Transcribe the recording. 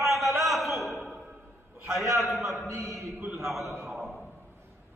معاملاته وحياته مبنية كلها على الحرام.